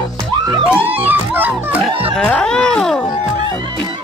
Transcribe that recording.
Oh.